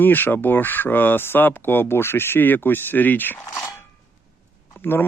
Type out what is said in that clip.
Ніж або ж сапку, або ж ще якусь річ. Нормально.